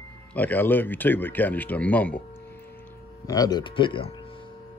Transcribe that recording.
Like I love you too, but kind of just a mumble. Now I do it to pick on.